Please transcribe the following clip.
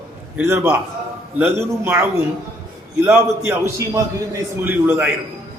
எழுதனப்பா, லதுனும் மாவும் இலாபத்தை அவசியமாக்குகின்ற இஸ்முகளில் உள்ளதாக இருக்கும்.